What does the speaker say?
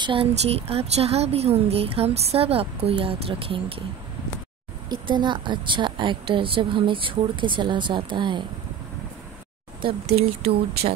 प्रशांत जी, आप जहाँ भी होंगे हम सब आपको याद रखेंगे। इतना अच्छा एक्टर जब हमें छोड़ के चला जाता है तब दिल टूट जाता।